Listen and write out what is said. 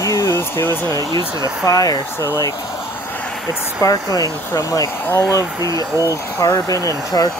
Used, it was used in a fire, so like it's sparkling from like all of the old carbon and charcoal.